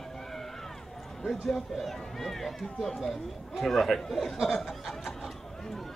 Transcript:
Where Jeff at? Jeff got picked up last night. Right.